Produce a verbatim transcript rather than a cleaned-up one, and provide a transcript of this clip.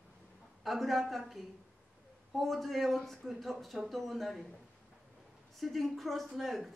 あぐらかき、頬杖をつくと初頭なり。 Sitting cross-legged.